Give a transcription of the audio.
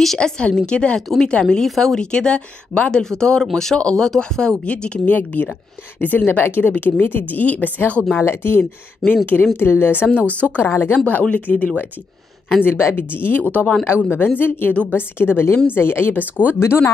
مفيش أسهل من كده، هتقومي تعمليه فوري كده بعد الفطار، ما شاء الله تحفة وبيدي كمية كبيرة. نزلنا بقى كده بكمية الدقيق، بس هاخد معلقتين من كريمة السمنة والسكر على جنب، هقول لك ليه دلوقتي. هنزل بقى بالدقيق، وطبعا أول ما بنزل يا دوب بس كده بلم زي اي بسكوت بدون.